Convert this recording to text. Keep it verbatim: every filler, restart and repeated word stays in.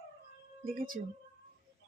দেখেছো?